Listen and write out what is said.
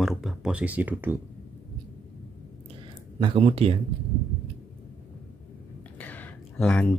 Merubah posisi duduk. Nah, kemudian